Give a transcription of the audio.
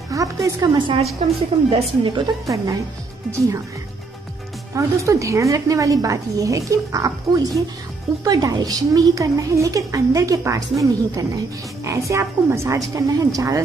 आपको इसका मसाज कम से कम 10 मिनटों तक करना है। जी हाँ, और दोस्तों ध्यान रखने वाली बात यह है कि आपको इसे ऊपर डायरेक्शन में ही करना है, लेकिन अंदर के पार्ट्स में नहीं करना है। ऐसे आपको मसाज करना है, ज़्यादा।